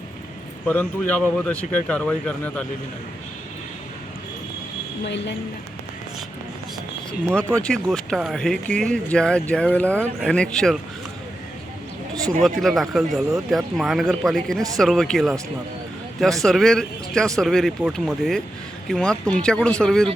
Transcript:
परंतु याबाबत अशी काही कारवाई करण्यात आलेली नाही. महिलांना महत्त्वाची गोष्ट आहे की ज्या ज्या वेळेला ॲनेक्चर सुरुवातीला दाखल झालं, त्यात महानगरपालिकेने सर्व केलं असणार. त्या सर्वे रिपोर्टमध्ये किंवा तुमच्याकडून सर्वे.